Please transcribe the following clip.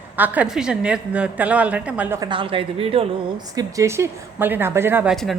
ఆ కన్ఫ్యూజన్ తెలవాలంటే మళ్ళీ ఒక 4-5 వీడియోలు స్కిప్ చేసి మళ్ళీ నా భజన బ్యాచ్ నన్ను.